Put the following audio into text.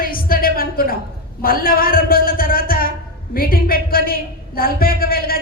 ఇస్తాడేమనుకున్నాం. మళ్ళా వారం రోజుల తర్వాత మీటింగ్ పెట్టుకొని 41,000గా.